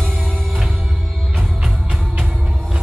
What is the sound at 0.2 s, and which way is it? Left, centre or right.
Music, centre.